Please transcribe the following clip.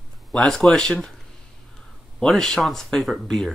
Last question. What is Sean's favorite beer?